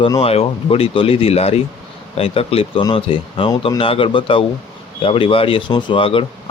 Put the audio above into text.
ન આવ્યો, જોડી તો લીધી લારી, કાંઈ તકલીફ તો ન થઈ. હવે હું તમને આગળ બતાવું કે આપણી વાડીએ શું શું આગળ.